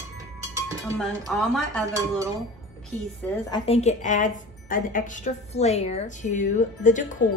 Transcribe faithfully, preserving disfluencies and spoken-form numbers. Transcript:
among all my other little pieces. I think it adds an extra flair to the decor.